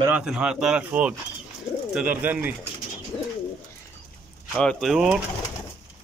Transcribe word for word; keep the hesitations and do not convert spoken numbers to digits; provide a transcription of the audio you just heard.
بنات هاي طيرة فوق تذرذني، هاي الطيور.